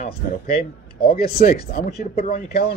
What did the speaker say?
Announcement, okay? August 6th, I want you to put it on your calendar.